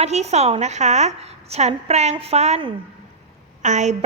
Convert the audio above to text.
ข้อที่ 2 นะคะ ฉันแปรงฟัน I.